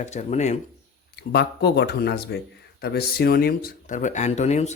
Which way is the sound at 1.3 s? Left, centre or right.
Left.